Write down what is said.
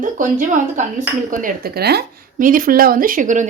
கொஞ்சமாக வந்து condense milk வந்து எடுத்துக்கிறேன். மீதி ஃபுல்லாக வந்து சுகர் வந்து.